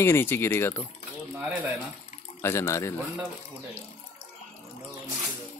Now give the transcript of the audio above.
के नीचे गिरेगा तो? वो नारियल है ना। अच्छा, नारियल है। बंडा फूटेगा, बंडा वो नीचे।